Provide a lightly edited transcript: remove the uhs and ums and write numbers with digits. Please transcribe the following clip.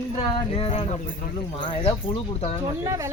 நேரா அப்படி சொல்லுங்கம்மா. ஏதாவது குழு கொடுத்தாங்க.